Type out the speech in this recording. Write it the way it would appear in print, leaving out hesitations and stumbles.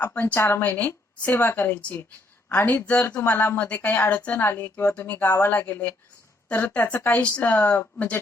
आपण 4 महिने सेवा करायची. आणि जर तुम्हाला मध्ये काही अडचण आली किंवा तुम्ही गावाला गेले तर त्याचं काही म्हणजे.